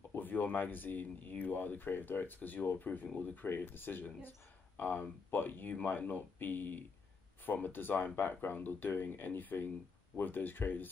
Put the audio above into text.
With your magazine, you are the creative director because you're approving all the creative decisions. Yes. But you might not be from a design background or doing anything with those creative.